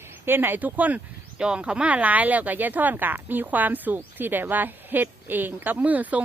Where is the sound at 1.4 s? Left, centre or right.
Centre.